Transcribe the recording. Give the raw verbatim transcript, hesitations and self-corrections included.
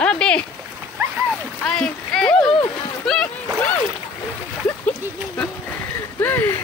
Abi. Ay.